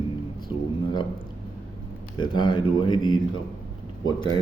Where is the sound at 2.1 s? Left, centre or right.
Centre.